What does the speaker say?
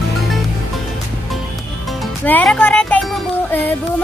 വേറെ കുറെ ടൈപ്പ്.